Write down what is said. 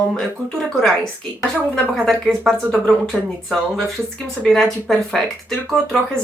kultury koreańskiej. Nasza główna bohaterka jest bardzo dobrą uczennicą, we wszystkim sobie radzi perfekt, tylko trochę.